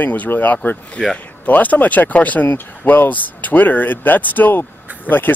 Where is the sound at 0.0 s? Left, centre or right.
Left.